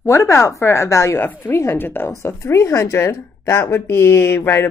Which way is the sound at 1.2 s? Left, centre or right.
Left.